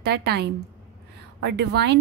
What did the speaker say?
है टाइम। और डिवाइन।